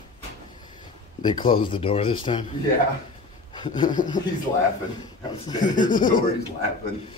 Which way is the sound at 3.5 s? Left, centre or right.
Centre.